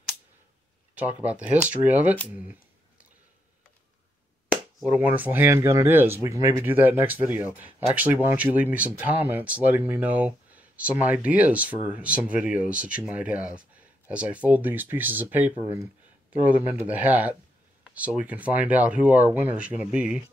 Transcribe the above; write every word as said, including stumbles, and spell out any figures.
Talk about the history of it and what a wonderful handgun it is. We can maybe do that next video. Actually, why don't you leave me some comments letting me know some ideas for some videos that you might have as I fold these pieces of paper and throw them into the hat so we can find out who our winner is gonna be.